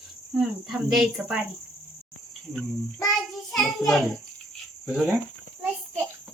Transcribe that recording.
थांब, द्यायचं पाणी. मस्त झाली. कसं काय? मस्त.